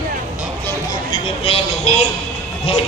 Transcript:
আপোনালোকক দিব পৰা নহ'ল। হয়তো।